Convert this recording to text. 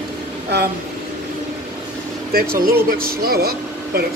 That's a little bit slower, but it